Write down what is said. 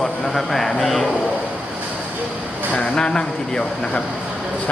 นะครับแหมมี น่านั่งทีเดียวนะครับ